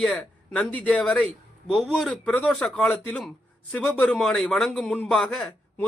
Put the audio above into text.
நந்தி தேவரை ஒவ்வொரு பிரதோஷ காலத்திலும் சிவபெருமானை வணங்கும் முன்பாக.